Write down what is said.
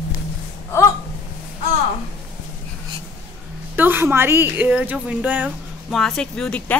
तो हमारी जो विंडो है वहाँ से एक व्यू दिखता है।